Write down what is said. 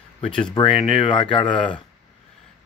which is brand new. I got a